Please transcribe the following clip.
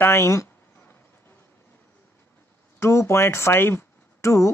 time 2.52।